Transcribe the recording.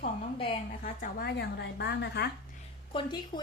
ของน้องแดงนะคะ จะว่าอย่างไรบ้างนะคะ คนที่คุย